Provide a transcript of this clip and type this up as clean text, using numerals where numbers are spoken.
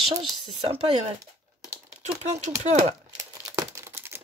Change, c'est sympa, il y en a tout plein, tout plein là.